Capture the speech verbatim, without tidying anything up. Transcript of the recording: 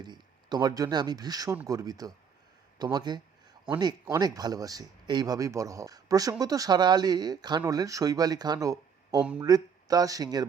তোমার জন্য আমি ভীষণ গর্বিত। তোমাকে অনেক অনেক ভালোবাসি। এইভাবেই বড় হও। প্রসঙ্গত, সারা আলী খান হলেন সৈফ আলী খান ও অমৃতা সিংয়ের।